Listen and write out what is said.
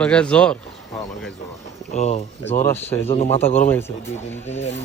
গায়ে জ্বর? হ্যাঁ, আমার গায়ে জ্বর। ও, জ্বর আসছে, এই জন্য মাথা গরম হয়ে গেছে। 2 দিন আমি।